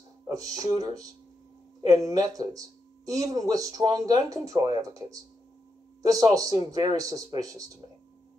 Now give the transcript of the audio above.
of shooters and methods, even with strong gun control advocates. This all seemed very suspicious to me.